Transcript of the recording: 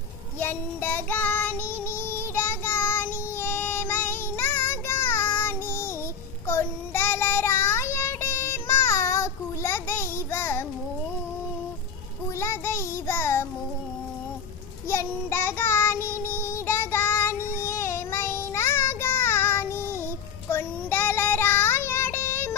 ఎండగాని నీడగాని ఏమైనా గాని కొండల రాయడే మా కులదైవము, కులదైవము. ఎండగాని నీడగాని ఏమైనా గాని కొండల రాయడే.